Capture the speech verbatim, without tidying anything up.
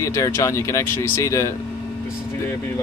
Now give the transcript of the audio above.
It there, John. You can actually see the. This is the A B.